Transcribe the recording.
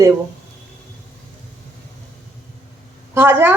দেব। ভাজা।